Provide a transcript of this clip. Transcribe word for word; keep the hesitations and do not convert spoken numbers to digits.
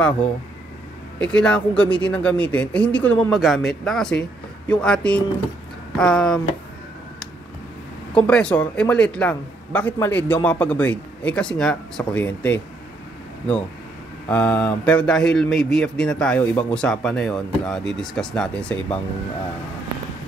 Eh kailangan kong gamitin ng gamitin, eh hindi ko naman magamit na kasi yung ating um, compressor eh maliit lang. Bakit maliit? Di ako makapag-upgrade. Eh kasi nga sa kuryente. No. Um, pero dahil may V F D na tayo, ibang usapan na yon, uh, di-discuss natin sa ibang uh,